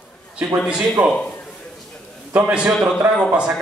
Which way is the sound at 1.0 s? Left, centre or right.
Right.